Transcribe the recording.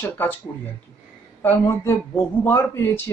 কাজ করি আর কি। তার মধ্যে বহুবার পেয়েছি।